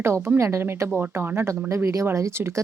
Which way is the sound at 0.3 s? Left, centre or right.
Right.